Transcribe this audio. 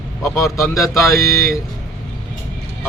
ಪಾಪ ಅವ್ರ ತಂದೆ ತಾಯಿ.